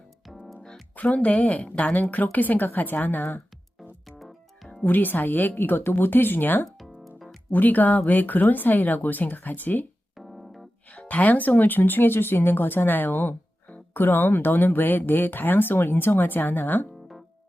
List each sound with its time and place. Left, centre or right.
0.3 s music: centre
0.9 s speech: left
4.2 s music: centre
4.9 s speech: left
6.7 s music: centre
7.5 s speech: left
10.2 s keyboard: centre
11.1 s speech: left